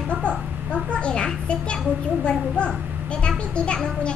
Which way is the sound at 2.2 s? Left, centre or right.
Left.